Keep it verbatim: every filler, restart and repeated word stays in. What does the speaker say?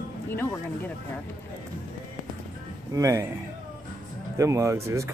You know we're gonna get a pair. Man, them mugs is